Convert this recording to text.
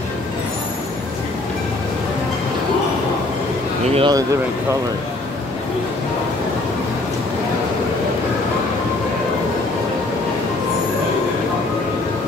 Look at all the different colors.